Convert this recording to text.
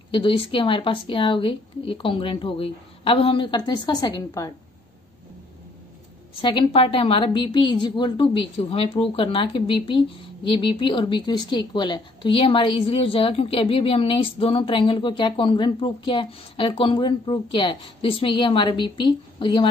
ये दो इसके हमारे पास क्या हो गई, ये कॉन्ग्रुएंट हो गई। अब हम करते हैं इसका second part. Second part है हमारा BP is equal to BQ। हमें प्रूव करना है कि BP, ये BP और BQ इसके इक्वल है। तो ये हमारा इजीली हो जाएगा क्योंकि अभी अभी हमने इस दोनों ट्रायंगल को क्या कॉन्ग्रुएंट प्रूव किया है। अगर कॉन्ग्रुएंट प्रूव किया है तो इसमें ये हमारा BP और ये हमारा।